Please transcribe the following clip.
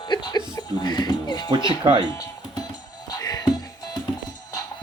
Здуріти можна. Почекай.